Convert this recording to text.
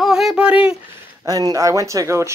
Oh, hey, buddy. And I went to go